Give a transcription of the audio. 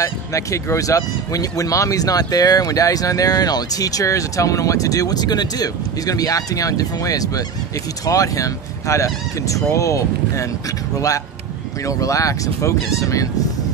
That kid grows up, when mommy's not there, and when daddy's not there, and all the teachers are telling him what to do, what's he going to do? He's going to be acting out in different ways. But if you taught him how to control and relax, relax and focus, I mean,